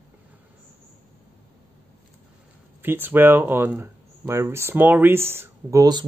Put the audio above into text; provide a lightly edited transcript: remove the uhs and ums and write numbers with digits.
Fits well on my small wrist, goes